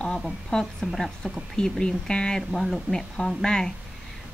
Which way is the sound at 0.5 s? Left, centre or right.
Centre.